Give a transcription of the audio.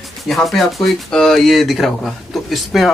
यहाँ पे आपको एक ये दिख रहा होगा, तो इसमें।